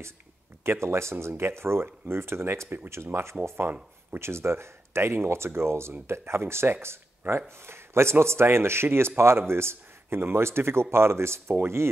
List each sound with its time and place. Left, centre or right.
0.7 s speech: right